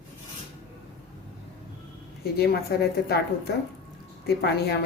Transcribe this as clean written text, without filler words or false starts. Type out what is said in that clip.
हे जे मसाल्याचं ताट होतं ते पाणी ह्या.